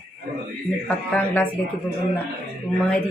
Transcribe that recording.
ഇനി 10ാം ക്ലാസ്സിലേക്ക് പോകുന്ന കുമാരി.